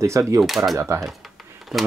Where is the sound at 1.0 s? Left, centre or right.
Centre.